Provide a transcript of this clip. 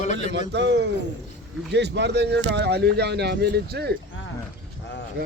మళ్ళీ మొత్తం ఇది చేసి పారదంగా అలుగా అని హామీలు ఇచ్చి.